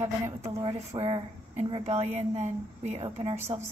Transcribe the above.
Covenant with the Lord. If we're in rebellion, then we open ourselves